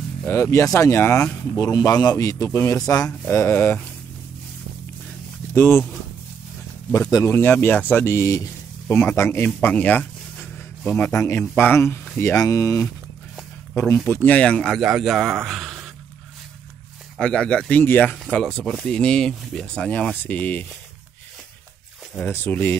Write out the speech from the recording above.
Biasanya burung bangau itu pemirsa itu bertelurnya biasa di pematang empang ya, pematang empang yang rumputnya yang agak-agak tinggi ya. Kalau seperti ini biasanya masih sulit.